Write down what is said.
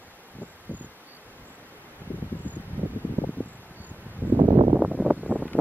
(no speech)